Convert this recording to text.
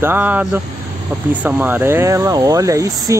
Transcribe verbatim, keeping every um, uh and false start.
Cuidado, a pinça amarela, olha aí sim.